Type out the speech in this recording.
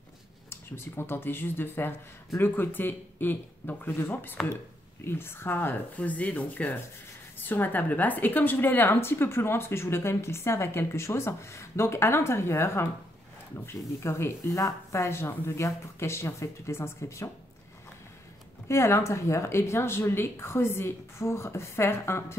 Je me suis contentée juste de faire le côté et donc le devant, puisque il sera posé donc sur ma table basse. Et comme je voulais aller un petit peu plus loin, parce que je voulais quand même qu'il serve à quelque chose, donc à l'intérieur, donc j'ai décoré la page de garde pour cacher en fait toutes les inscriptions. Et à l'intérieur, eh bien, je l'ai creusé pour faire un